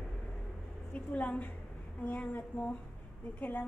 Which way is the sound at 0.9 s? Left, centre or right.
Left.